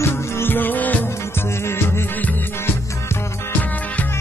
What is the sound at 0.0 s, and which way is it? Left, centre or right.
Music, left.